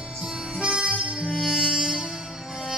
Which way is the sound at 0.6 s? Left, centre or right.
Right.